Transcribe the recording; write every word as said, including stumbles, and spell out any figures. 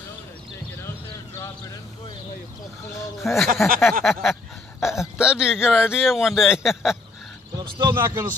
Take it out there, drop it in for you, and let you pump it all the way. That'd be a good idea one day. But I'm still not gonna.